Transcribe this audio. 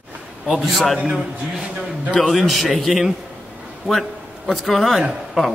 All of a sudden, building shaking. What's going on? Oh.